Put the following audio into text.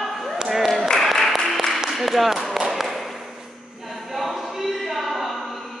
Hey. Good job. Now don't do the dog walk.